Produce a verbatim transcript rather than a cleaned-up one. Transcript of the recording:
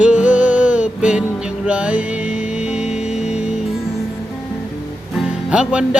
อเป็นอย่างไร หากวันใด